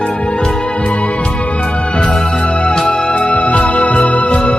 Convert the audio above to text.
(no speech)